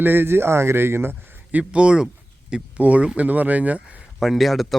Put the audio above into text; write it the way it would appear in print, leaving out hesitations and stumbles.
Mileage ആഗ്രഹിക്കുന്ന ഇപ്പോഴും എന്ന് പറഞ്ഞു കഴിഞ്ഞാൽ വണ്ടി അടുത്ത.